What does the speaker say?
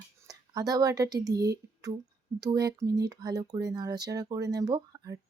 আদা বাটাটি দিয়ে একটু 2-1 মিনিট ভালো করে নাড়াচাড়া করে নেব। আর